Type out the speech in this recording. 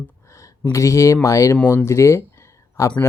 গৃহে মায়ের মন্দিরে আপনারা।